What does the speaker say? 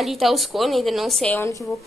Ali tá os cones, ainda não sei onde que eu vou.